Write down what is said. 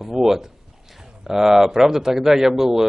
Вот. Правда, тогда я был